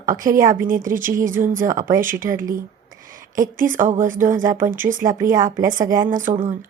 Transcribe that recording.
अखेर या अभिनेत्रीची ही झुंज अपयशी ठरली. 31 ऑगस्ट 2025ला प्रिया आपल्या सगळ्यांना सोडून.